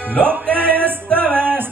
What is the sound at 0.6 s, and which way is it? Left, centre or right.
Music, right.